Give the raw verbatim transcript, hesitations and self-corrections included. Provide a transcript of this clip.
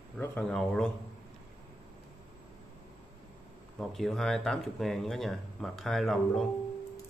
Rất là ngầu luôn. một triệu hai tám mươi ngàn nha cả nhà, mặt hai lòng luôn.